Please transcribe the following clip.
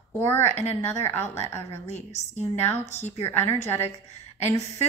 or in another outlet of release. You now keep your energetic and